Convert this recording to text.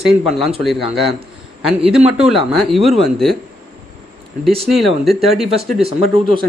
Resign பண்ணலான்னு சொல்லியிருக்காங்க. And இது மட்டும் இல்லாமல் இவர் வந்து டிஸ்னியில் வந்து 31 December 2000.